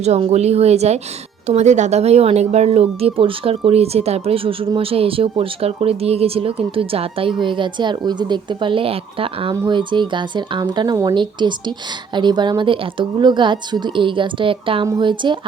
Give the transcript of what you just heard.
জঙ্গলই হয়ে যায়। তোমাদের দাদাভাইও অনেকবার লোক দিয়ে পরিষ্কার করিয়েছে, তারপরে শ্বশুরমশাই এসেও পরিষ্কার করে দিয়ে গেছিলো, কিন্তু যা তাই হয়ে গেছে। আর ওই যে দেখতে পারলে একটা আম হয়েছে, এই গাছের আমটা না অনেক টেস্টি। আর এবার আমাদের এতগুলো গাছ, শুধু এই গাছটায় একটা আম হয়েছে।